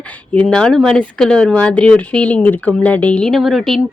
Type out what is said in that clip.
இருந்தாலும் மனசுக்குள்ளே ஒரு மாதிரி ஒரு ஃபீலிங் இருக்கும்ல, டெய்லி நம்ம ரொட்டீன்.